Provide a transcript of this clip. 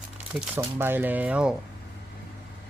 เด็กสองใบแล้ว